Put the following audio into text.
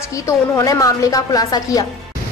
की तो उन्होंने मामले का खुलासा किया।